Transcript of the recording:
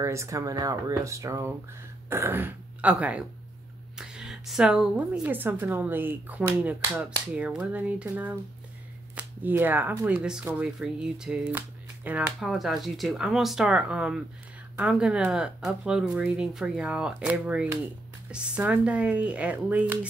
Is coming out real strong. Okay. So let me get something on the Queen of Cups here. What do they need to know? Yeah, I believe this is going to be for YouTube. And I apologize, YouTube. I'm going to start, I'm going to upload a reading for y'all every Sunday at least.